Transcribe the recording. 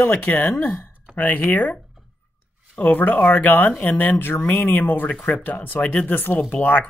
Silicon right here over to argon, and then germanium over to krypton. So I did this little block